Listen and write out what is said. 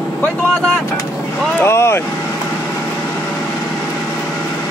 Quay toa sang. Rồi.